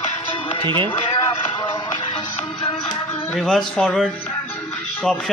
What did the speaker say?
ठीक है। Reverse forward का ऑप्शन।